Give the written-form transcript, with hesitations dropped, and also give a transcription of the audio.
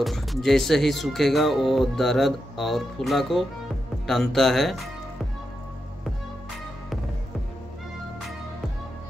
जैसे ही सूखेगा वो दर्द और फूला को टानता है।